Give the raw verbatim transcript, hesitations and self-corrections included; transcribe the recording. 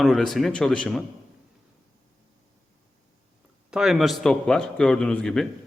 Rölesinin çalışımı. Timer stop var gördüğünüz gibi.